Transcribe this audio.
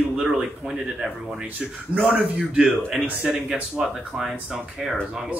Literally pointed at everyone and he said, "None of you do." And he said, and guess what? The clients don't care. As long as